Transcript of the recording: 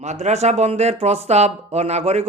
মাদ্রাসা বন্ধের প্রস্তাব ও নাগরিক।